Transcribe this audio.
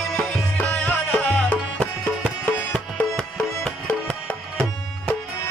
(no speech)